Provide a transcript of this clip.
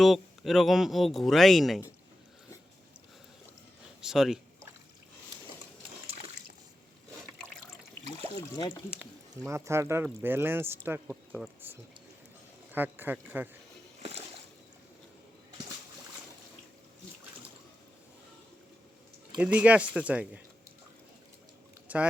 চোখ এরকম ও ঘুরাই নাই, সরি। মাথাটার ব্যালেন্সটা করতে পারছে না। খাক খাক খাক। এদিকে আসতে চাই কে? চায়।